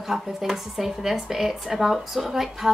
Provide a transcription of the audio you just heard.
A couple of things to say for this, but it's about sort of like